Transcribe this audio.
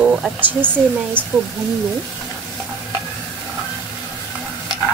तो अच्छे से मैं इसको भून लूँ।